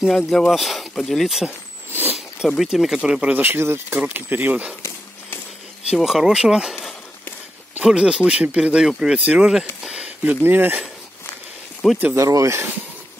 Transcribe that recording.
Снять для вас, поделиться событиями, которые произошли за этот короткий период. Всего хорошего. Пользуясь случаем, передаю привет Сереже, Людмиле. Будьте здоровы.